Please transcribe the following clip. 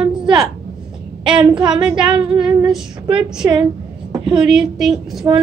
Thumbs up. And comment down in the description who do you think is going